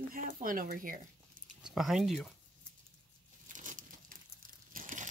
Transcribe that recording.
You have one over here. It's behind you.